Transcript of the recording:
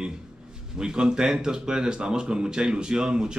Muy contentos, pues estamos con mucha ilusión, mucho.